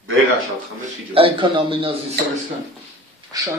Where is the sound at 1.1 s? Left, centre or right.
Right.